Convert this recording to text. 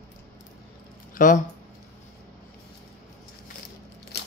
Có.